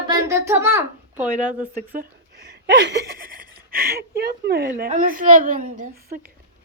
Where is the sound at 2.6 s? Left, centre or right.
Right.